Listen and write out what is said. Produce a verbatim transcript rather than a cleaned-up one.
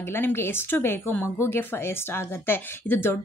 ನಿಮಗೆ ಎಷ್ಟು ಬೇಕು, ಮಗುಗೆ ಫ ಎಷ್ಟು ಆಗುತ್ತೆ, ಇದು ದೊಡ್ಡ.